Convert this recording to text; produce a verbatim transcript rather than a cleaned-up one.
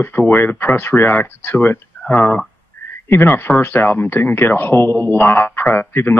With the way the press reacted to it. Uh, even our first album didn't get a whole lot of press, even